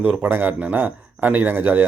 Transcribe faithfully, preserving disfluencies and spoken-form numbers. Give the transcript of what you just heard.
ஒரு படம் காட்டினேன்னா அன்றைக்கி நாங்கள் ஜாலியாக.